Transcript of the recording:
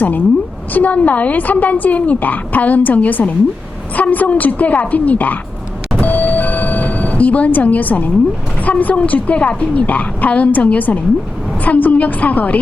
신원마을 3단지입니다. 다음 정류소는 삼송주택 앞입니다. 이번 정류소는 삼송주택 앞입니다. 다음 정류소는 삼송역 사거리.